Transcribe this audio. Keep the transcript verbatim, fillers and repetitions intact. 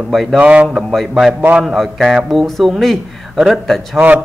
បីដង ដើម្បីបែបបន់ឲ្យការបួងសួងនេះរឹតតែឆត។